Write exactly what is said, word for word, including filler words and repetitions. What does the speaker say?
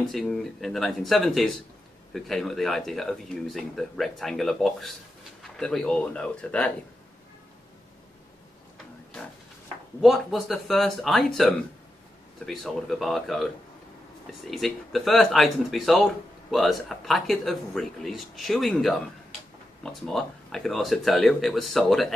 In the nineteen seventies who came up with the idea of using the rectangular box that we all know today. Okay. What was the first item to be sold with a barcode? This is easy. The first item to be sold was a packet of Wrigley's chewing gum. What's more, I can also tell you it was sold at